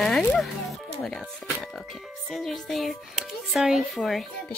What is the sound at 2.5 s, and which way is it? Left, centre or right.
Speech, centre.